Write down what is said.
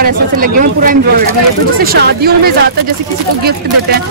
ऐसे ऐसे लगे हुए, पूरा एम्ब्रॉयडरी है। तो जैसे शादियों में जाता है, जैसे किसी को गिफ्ट देते हैं।